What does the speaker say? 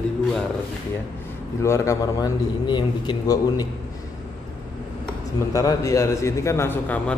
Di luar gitu ya, di luar kamar mandi. Ini yang bikin gua unik. Sementara di area sini kan langsung kamar.